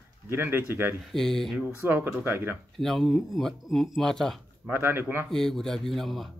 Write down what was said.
Gidan da yake gadi? Eh. Ni su kuka ɗauka a gidan? Na mata. Mata ne kuma? Eh, guda biyu nan ma.